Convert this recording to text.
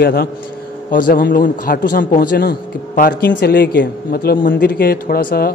गया था। और जब हम लोग खाटू श्याम पहुँचे ना कि पार्किंग से लेके मतलब मंदिर के थोड़ा सा।